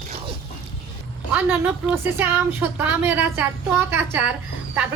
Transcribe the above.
অন্যান্য প্রসেসে আম সত্ত্ব, আমের আচার, টক আচার, তারপর।